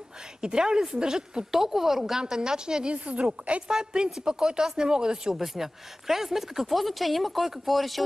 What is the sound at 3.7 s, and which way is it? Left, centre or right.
A woman's voice, centre.